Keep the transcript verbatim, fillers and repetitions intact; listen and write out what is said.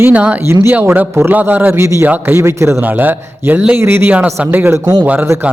சீனா இந்தியாவோட பொருளாதார ரீதியா கை வைக்கிறதுனால எல்லை ரீதியான சண்டைகளுக்கும் வர்றதுக்கான.